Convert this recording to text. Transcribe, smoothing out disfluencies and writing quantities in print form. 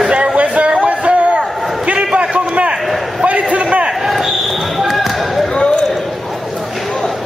Whizzer, whizzer, whizzer! Get it back on the mat! Fight it to the mat!